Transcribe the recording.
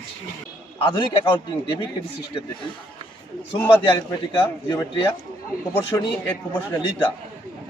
আধুনিক accounting debit credit system যেটি, সুম্মা দি অ্যারিথমেটিকা জিওমেট্রিয়া প্রপোর্শনি এট প্রপোর্শনালিটা।